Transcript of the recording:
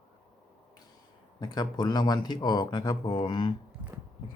นะครับผลรางวัลที่ออกนะครับผม